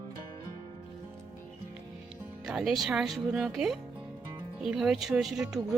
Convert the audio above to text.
তালের শাঁসগুলোকে এইভাবে ছোটো ছোটো টুকরো।